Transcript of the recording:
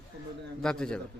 15 দিন 1 মাসের মধ্যে দাঁতে যাবে। দাঁতে।